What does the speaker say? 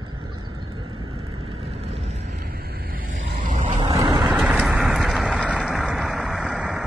(no speech)